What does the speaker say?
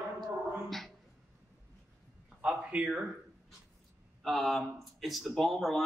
One more room up here. It's the Balmer.